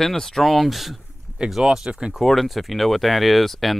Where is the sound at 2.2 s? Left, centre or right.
Centre.